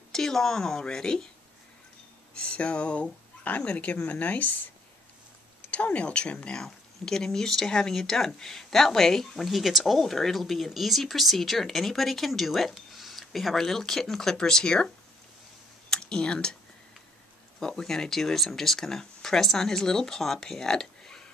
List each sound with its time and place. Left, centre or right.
0.1 s speech: centre
2.4 s speech: centre
5.7 s speech: left
15.9 s speech: centre
17.6 s speech: centre